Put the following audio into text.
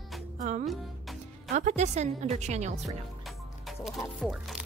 I'll put this in under Chanyeol's for now. So we'll have 4.